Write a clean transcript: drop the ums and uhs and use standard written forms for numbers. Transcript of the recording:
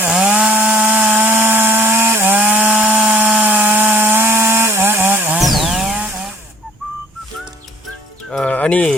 อันนี้